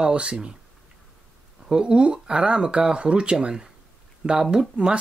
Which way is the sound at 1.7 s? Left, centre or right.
Centre.